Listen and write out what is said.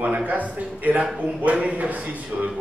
Guanacaste era un buen ejercicio del